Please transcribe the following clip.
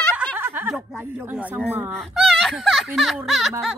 Joke lang, joke Ang lang. sama. Pinuri bago.